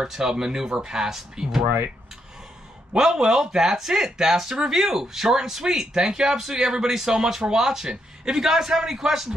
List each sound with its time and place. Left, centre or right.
0.0 s speech: centre
2.9 s speech: centre